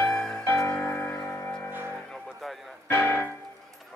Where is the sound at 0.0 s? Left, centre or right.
Centre.